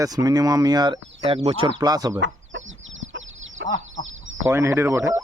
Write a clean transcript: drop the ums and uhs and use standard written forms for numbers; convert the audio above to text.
Minimum ইয়ার 1 বছর plus হবে, coin হেডের বটে।